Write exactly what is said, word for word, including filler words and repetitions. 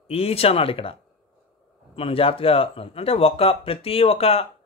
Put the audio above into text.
Each అన్నాడు ఇక్కడ. మనం జాగ్రత్తగా అంటే ఒక ప్రతి ఒక్క.